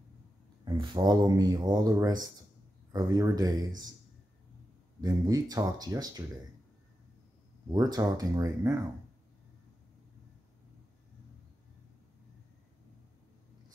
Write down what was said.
and follow me all the rest of your days, then we talked yesterday. We're talking right now.